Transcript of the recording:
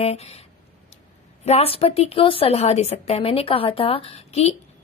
राष्ट्रपति को सलाह दे सकता है। मैंने कहा था कि